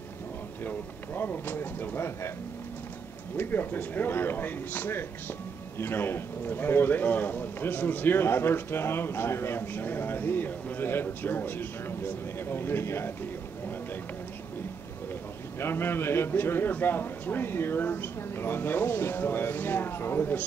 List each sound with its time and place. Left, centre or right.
0.7 s a man's voice: left
3.3 s a man's voice: left
15.6 s a man's voice: left